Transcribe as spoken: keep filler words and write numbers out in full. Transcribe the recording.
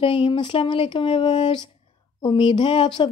रहीम। अस्सलाम वालेकुम व्यूअर्स, उम्मीद है आप सब।